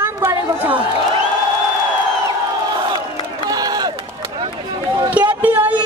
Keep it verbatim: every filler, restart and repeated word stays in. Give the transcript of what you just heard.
काम गरेको छ। केपी ओली।